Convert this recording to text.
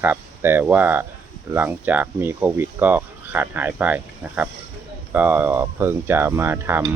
ครับ แต่ว่าหลังจากมีโควิดก็ขาดหายไปนะครับ ก็เพิ่งจะมาทำ